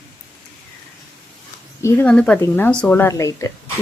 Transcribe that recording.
இது வந்து பார்த்திங்கன்னா சோலார் லைட்டு.